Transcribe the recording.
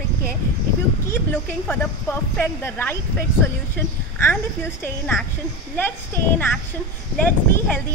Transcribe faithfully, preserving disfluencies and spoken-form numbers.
Care. If you keep looking for the perfect, the right fit solution, and if you stay in action, let's stay in action, let's be healthy.